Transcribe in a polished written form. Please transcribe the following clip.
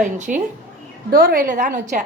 నుంచి డోర్ వేయలేదా అని వచ్చా.